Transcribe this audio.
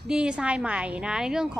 ดีไซน์ใหม่นะในเรื่องของ